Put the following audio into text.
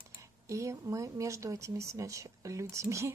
И мы между этими 7 людьми.